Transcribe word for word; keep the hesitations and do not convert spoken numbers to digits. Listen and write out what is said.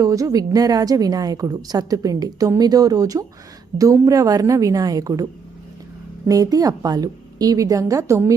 రోజు విఘ్నరాజ వినాయకుడు సత్తుపిండి, తొమ్మిదో రోజు ధూమ్రవర్ణ వినాయకుడు నేతి అప్పాలు. ఈ విధంగా తొమ్మిది.